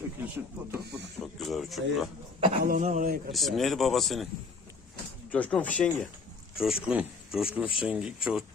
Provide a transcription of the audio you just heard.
Çok güzel bir çupra. Al ona oraya katıl. İsim neydi baba senin? Coşkun Fişengi. Coşkun. Coşkun Fişengi. Çok.